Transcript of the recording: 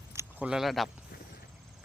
คนละระดับ